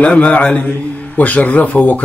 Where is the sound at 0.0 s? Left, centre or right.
Left.